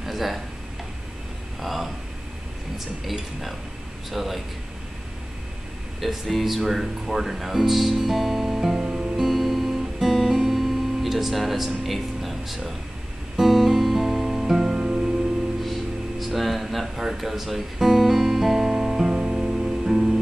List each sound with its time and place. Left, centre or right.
0.0 s a sound: centre
1.6 s speech: centre
3.1 s speech: centre
5.9 s speech: centre
9.1 s music: centre
16.2 s a sound: centre
17.1 s speech: centre
19.1 s music: right